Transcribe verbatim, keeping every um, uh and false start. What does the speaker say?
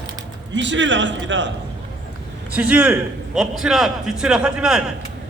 이십 일 남았습니다. 지지율 엎치락 뒤치락 하지만.